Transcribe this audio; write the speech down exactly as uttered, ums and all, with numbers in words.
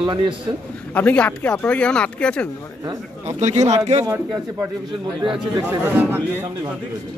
নিয়ে এসছেন। আপনি কি আটকে, আপনারা কি এখন আটকে আছেন? হ্যাঁ, আপনার কি এখন আটকে আটকে আছে? পার্টি অফিসের মধ্যে আছে, দেখতে পাচ্ছেন।